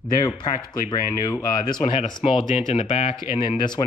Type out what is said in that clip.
They're practically brand new. This one had a small dent in the back, and then this one